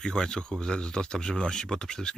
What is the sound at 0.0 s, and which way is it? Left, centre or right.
Speech, centre.